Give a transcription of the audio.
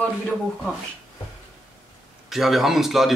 Du wieder hochkommst? Ja, wir haben uns klar die